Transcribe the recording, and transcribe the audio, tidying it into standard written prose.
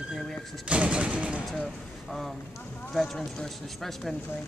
Day we actually split up our team into veterans versus freshmen playing.